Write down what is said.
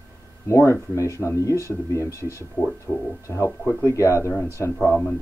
More information on the use of the BMC support tool to help quickly gather and send problem and